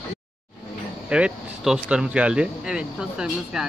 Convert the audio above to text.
Evet, dostlarımız geldi. Evet, tostlarımız geldi.